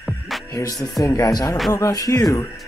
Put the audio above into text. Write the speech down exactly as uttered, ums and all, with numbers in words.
Here's the thing, guys. I don't know about you,